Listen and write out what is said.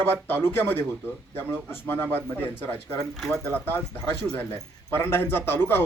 तालुक्यामध्ये होतं, त्यामुळं उस्मानाबादमध्ये यांचं राजकारण किंवा त्याला आता आज धाराशिव झालेलं आहे. परांडा यांचा तालुका.